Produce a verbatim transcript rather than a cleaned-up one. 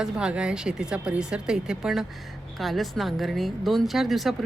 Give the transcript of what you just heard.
भाग आहे शेतीचा परिसर, तर इथे पण कालच नांगरणी दोन चार दिवसापूर्वी.